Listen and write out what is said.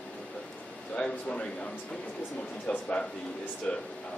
So I was wondering, so can you give some more details about the ISSTA